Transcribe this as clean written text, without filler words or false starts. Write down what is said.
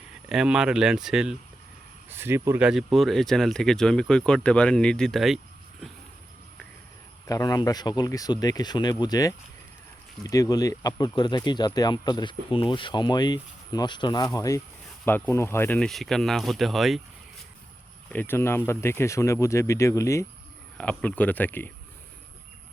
MR land sale Sreepur Gazipur এই channel থেকে জমি ক্রয় করতে পারেন নির্দ্বিধায়, কারণ আমরা সকল কিছু দেখে শুনে বুঝে ভিডিওগুলি আপলোড করে থাকি, যাতে আপনাদের কোনো সময় নষ্ট না হয় বা কোনো হয়রানির শিকার না হতে হয়। এর জন্য আমরা দেখে শুনে বুঝে ভিডিওগুলি আপলোড করে থাকি।